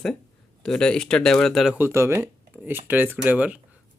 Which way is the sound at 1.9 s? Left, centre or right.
Right.